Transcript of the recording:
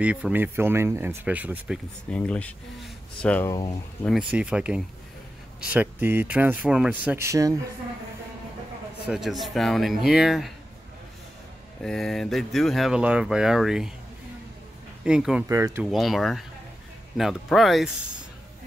Be for me filming and especially speaking English. So let me see if I can check the Transformer section. So I just found in here, and they do have a lot of variety in compared to Walmart. Now the price.